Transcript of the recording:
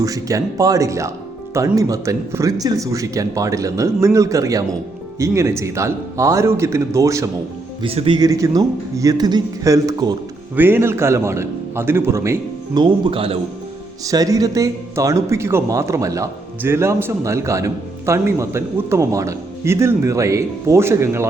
സൂക്ഷിക്കാൻ പാടില്ല. തണ്ണിമത്തൻ ഫ്രിഡ്ജിൽ സൂക്ഷിക്കാൻ പാടില്ലെന്ന് നിങ്ങൾക്കറിയാമോ? ഇങ്ങനെ ചെയ്താൽ ആരോഗ്യത്തിന് ദോഷമോ? വിശദീകരിക്കുന്നു ethnic health court. വേനൽക്കാലമാണ്, അതിനു പുറമെ നോമ്പ് കാലവും. ശരീരത്തെ തണുപ്പിക്കുക മാത്രമല്ല, ജലാംശം നൽകാനും തണ്ണിമത്തൻ ഉത്തമമാണ്. ഇതിൽ നിറയെ പോഷകങ്ങൾ.